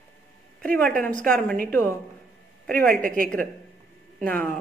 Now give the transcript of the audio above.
பெரியவாள்கிட்ட நமஸ்காரம் பண்ணிட்டு பெரியவாள்கிட்ட கேட்குறார், நான்